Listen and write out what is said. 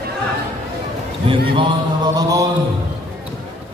Rebound, ball.